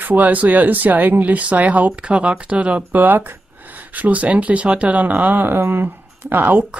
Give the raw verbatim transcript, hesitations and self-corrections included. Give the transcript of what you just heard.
Vor. Also er ist ja eigentlich sein Hauptcharakter, der Burke. Schlussendlich hat er dann auch ähm, ein Auge.